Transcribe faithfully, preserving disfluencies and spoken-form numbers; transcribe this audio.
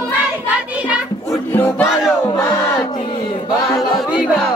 उठ्नु पर्यो माथि बाल विवाह।